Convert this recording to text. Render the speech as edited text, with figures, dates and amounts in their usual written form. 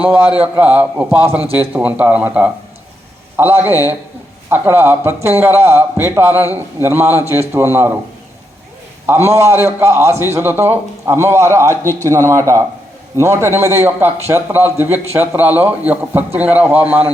అమ్మవారి యొక్క ఉపాసన చేస్తూ ఉంటారన్నమాట. అలాగే అక్కడ ప్రత్యంగిర పీఠాలను నిర్మాణం చేస్తూ ఉన్నారు. అమ్మవారి యొక్క ఆశీస్సులతో అమ్మవారు ఆజ్ఞిచ్చిందనమాట. 108 యొక్క క్షేత్రాలు, దివ్య క్షేత్రాలు ఈ యొక్క ప్రత్యంగిర హోమాన్ని.